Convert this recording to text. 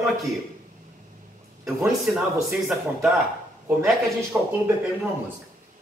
Aqui, eu vou ensinar vocês a contar como é que a gente calcula o BPM de uma música.